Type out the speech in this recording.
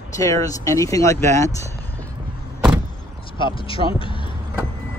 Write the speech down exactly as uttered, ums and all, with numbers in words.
tears, anything like that. Let's pop the trunk.